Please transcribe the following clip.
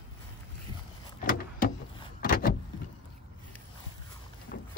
(no speech)